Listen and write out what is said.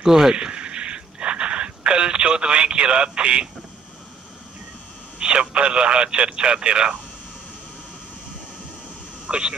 Go ahead. कल 14वीं की रात थी, शब भर रहा चर्चा तेरा। कुछ।